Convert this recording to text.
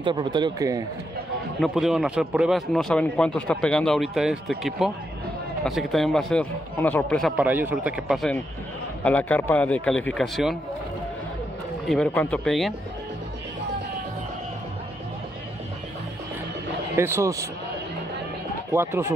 El propietario que no pudieron hacer pruebas, no saben cuánto está pegando ahorita este equipo, así que también va a ser una sorpresa para ellos ahorita que pasen a la carpa de calificación y ver cuánto peguen. Esos cuatro.